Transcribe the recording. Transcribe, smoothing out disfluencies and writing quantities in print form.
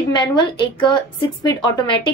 Manual, एक 6 speed automatic.